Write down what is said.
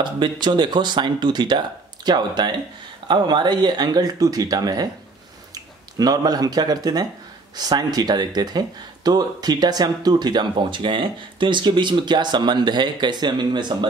अब बच्चों देखो साइन 2 थीटा क्या होता है। अब हमारा ये एंगल 2 थीटा में है, नॉर्मल हम क्या करते थे, साइन थीटा देखते थे, तो थीटा से हम 2 थीटा में पहुंच गए हैं। तो इसके बीच में क्या संबंध है, कैसे हम इनमें संबंध।